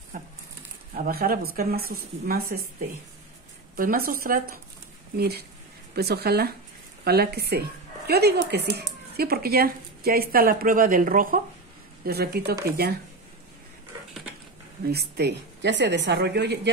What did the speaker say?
A bajar a buscar más sustrato. Miren, pues ojalá, ojalá que se... Yo digo que sí, sí, porque ya está la prueba del rojo. Les repito que ya se desarrolló, ya.